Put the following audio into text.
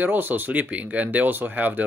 They're also sleeping and they also have their